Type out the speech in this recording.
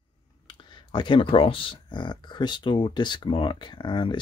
I came across CrystalDiskMark, and it